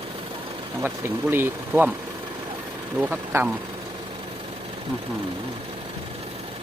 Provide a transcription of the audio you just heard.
จังหวัดสิงห์บุรีท่วม ดูครับต่ำ อื้อหือ